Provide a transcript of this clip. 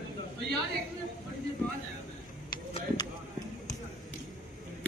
यार, एक मिनट, बड़ी देर बाद आया मैं।